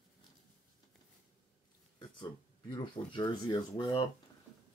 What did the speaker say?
It's a beautiful jersey as well.